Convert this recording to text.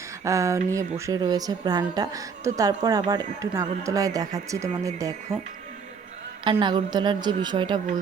নিয়ে বসে রয়েছে প্রাণটা। তো তারপর আবার একটু নাগরদোলায় দেখাচ্ছি তোমাদের, দেখো। আর নাগরদোলার যে বিষয়টা।